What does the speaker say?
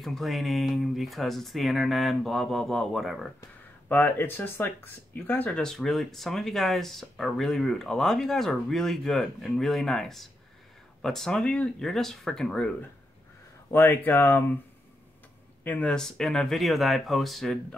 Complaining because it's the internet and blah blah blah, whatever. But it's just like, you guys are just really, some of you guys are really rude. A lot of you guys are really good and really nice. But some of you, you're just freaking rude. Like, in a video that I posted